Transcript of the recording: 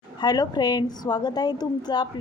Hello friends, स्वागत आहे तुमचं आपल्या.